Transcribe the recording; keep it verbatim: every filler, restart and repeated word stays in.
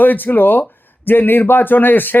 হয়েছিল যে নির্বাচনে।